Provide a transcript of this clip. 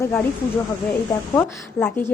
গাড়ি পুজো হবে। এই দেখো লাকি।